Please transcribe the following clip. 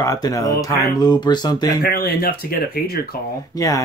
Trapped in a time loop or something. Apparently enough to get a pager call. Yeah,